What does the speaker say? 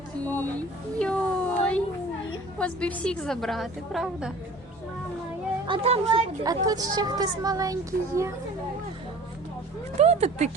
Йой, вас би всіх забрати, правда? А там ще А тут ще хтось маленький є. Хто тут такий?